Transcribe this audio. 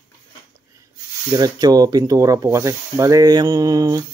Diretso pintura po kasi. Bale, yung